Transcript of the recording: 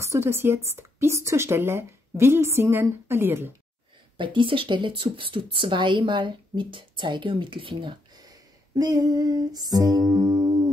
Machst du das jetzt bis zur Stelle Will singen a Liedl. Bei dieser Stelle zupfst du zweimal mit Zeige- und Mittelfinger. Will singen.